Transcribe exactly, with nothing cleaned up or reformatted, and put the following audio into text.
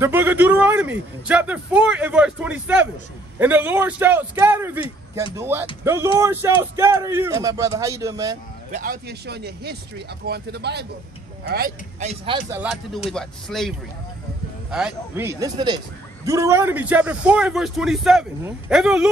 The book of Deuteronomy, chapter four and verse twenty-seven. And the Lord shall scatter thee. Can do what? The Lord shall scatter you. Hey, my brother, how you doing, man? We're out here showing you history according to the Bible. All right? And it has a lot to do with what? Slavery. All right? Read. Listen to this. Deuteronomy chapter four and verse twenty-seven. Mm-hmm. And the